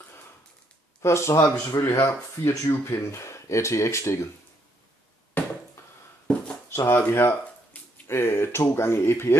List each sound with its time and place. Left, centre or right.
1.0 s speech: left
1.7 s speech: left
5.4 s a sound: left
6.9 s speech: left
7.7 s a sound: left
8.1 s speech: left